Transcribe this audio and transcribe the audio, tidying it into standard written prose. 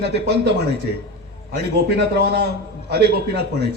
ते पंत म्हणायचे आणि गोपीनाथरावांना अरे गोपीनाथ म्हणायचे.